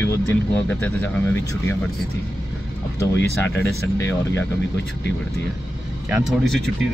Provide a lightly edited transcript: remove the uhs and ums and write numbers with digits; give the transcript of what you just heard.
वो दिन हुआ करते थे जब हमें भी छुट्टियाँ पड़ती थी। अब तो वही सैटरडे संडे और या कभी कोई छुट्टी पड़ती है। यहाँ थोड़ी सी छुट्टी।